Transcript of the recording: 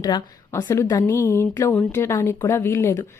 అసలు దాన్ని ఈ ఇంట్లో ఉంచడానికి కూడా వీల్లేదు.